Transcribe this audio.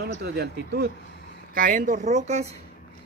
Kilómetros de altitud, cayendo rocas.